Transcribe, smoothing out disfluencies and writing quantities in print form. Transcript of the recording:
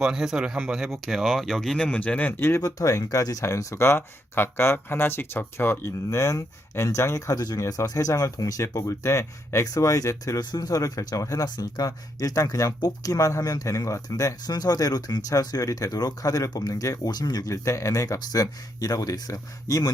한번 해설을 한번 해볼게요. 여기 있는 문제는 1부터 n까지 자연수가 각각 하나씩 적혀 있는 n장의 카드 중에서 3장을 동시에 뽑을 때 x, y, z를 순서를 결정을 해놨으니까 일단 그냥 뽑기만 하면 되는 것 같은데 순서대로 등차 수열이 되도록 카드를 뽑는 게 56일 때 n의 값은 이라고 돼 있어요. 이